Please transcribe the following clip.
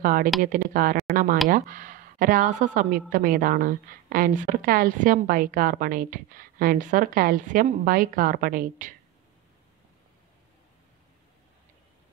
കാഠിന്യത്തിന് കാരണമായ രാസസംയുക്തമേതാണ്? Answer calcium bicarbonate. Answer calcium bicarbonate.